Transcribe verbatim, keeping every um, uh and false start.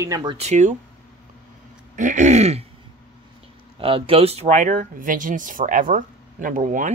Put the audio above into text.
Number two. uh, Ghost Rider, Vengeance Forever, number one.